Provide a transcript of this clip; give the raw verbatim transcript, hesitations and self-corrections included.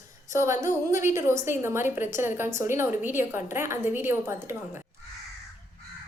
So வந்து உங்கள் வீட்டு ரோஸில் இந்த மாதிரி பிரச்சனை இருக்கான்னு சொல்லி நான் ஒரு வீடியோ காட்டுறேன். அந்த வீடியோவை பார்த்துட்டு வாங்க.